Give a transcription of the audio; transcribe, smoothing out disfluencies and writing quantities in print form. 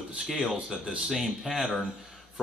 The scales that the same pattern.